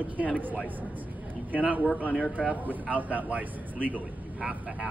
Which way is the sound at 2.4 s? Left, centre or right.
Right.